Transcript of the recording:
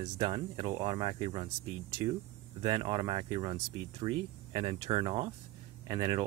Is done, it'll automatically run speed 2, then automatically run speed 3, and then turn off, and then it'll